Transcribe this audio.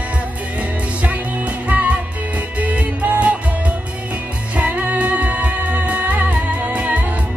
Shiny, happy people holding hands.